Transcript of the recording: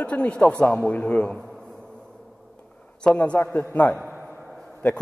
Nicht auf Samuel hören, sondern sagte, nein, der